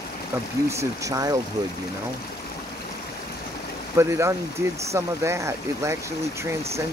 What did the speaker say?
Abusive childhood, you know. But it undid some of that. It actually transcended.